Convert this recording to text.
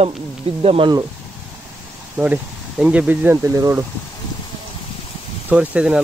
ಬಿದ್ದ ಮಣ್ಣು ನೋಡಿ ಹೆಂಗೆ ಬಿದ್ದಿದೆ ಅಂತ ಇಲ್ಲಿ ರೋಡು ತೋರಿಸ್ತಾ ಇದ್ದೀನಿ.